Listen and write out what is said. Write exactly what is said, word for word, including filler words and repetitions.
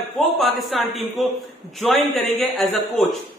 वो पाकिस्तान टीम को ज्वाइन करेंगे as a coach.